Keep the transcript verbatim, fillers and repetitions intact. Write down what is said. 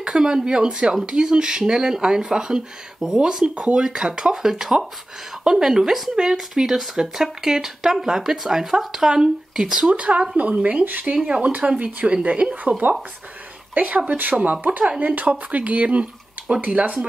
Kümmern wir uns ja um diesen schnellen, einfachen Rosenkohl-Kartoffeltopf. Und wenn du wissen willst, wie das Rezept geht, dann bleib jetzt einfach dran. Die Zutaten und Mengen stehen ja unter dem Video in der Infobox. Ich habe jetzt schon mal Butter in den Topf gegeben und die lassen wir